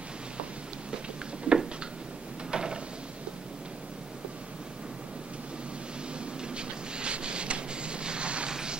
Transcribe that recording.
(no speech)